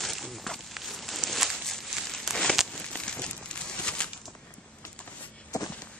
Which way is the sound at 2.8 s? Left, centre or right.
Centre.